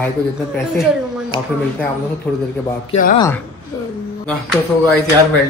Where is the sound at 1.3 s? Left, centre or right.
Centre.